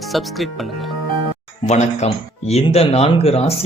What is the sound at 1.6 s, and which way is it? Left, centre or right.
Speech, left.